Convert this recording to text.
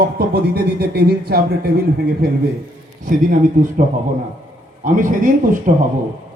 বক্তব্য দিতে দিতে টেবিল চাপড়ে টেবিল ভেঙে ফেলবে, সেদিন আমি তুষ্ট হব না। আমি সেদিন তুষ্ট হব।